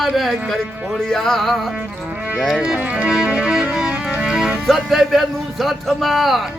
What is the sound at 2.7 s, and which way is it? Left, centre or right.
Speech, centre.